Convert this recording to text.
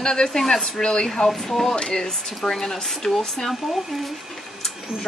Another thing that's really helpful is to bring in a stool sample.